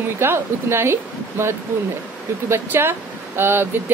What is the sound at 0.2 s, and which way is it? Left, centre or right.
Speech, right.